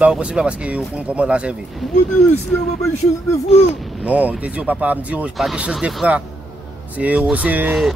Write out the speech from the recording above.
Ba yo prensip la paske yo konn kòman la sèvi. Ou pa di yo isi a pa bay chans de fwa. Non, yo te di yo papa m di yo pa gen chans de fwa. Se.